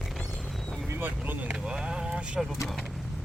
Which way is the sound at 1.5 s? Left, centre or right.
Centre.